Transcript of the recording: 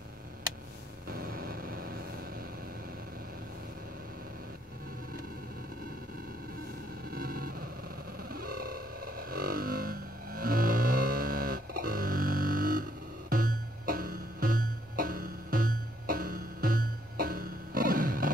(no speech)